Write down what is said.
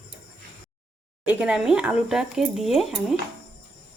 এখানে আমি আলুটাকে দিয়ে আমি।